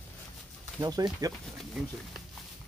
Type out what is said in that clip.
Y'all see? Yep, you can see.